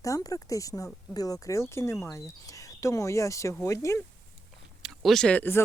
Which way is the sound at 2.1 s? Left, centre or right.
Left.